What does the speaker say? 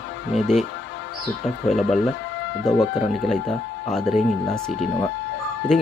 මේ දේ චුට්ටක් හොයලා බලලා උදව්වක් කරන්න කියලා ඉතා ආදරයෙන් ඉල්ලා සිටිනවා. ඉතින්.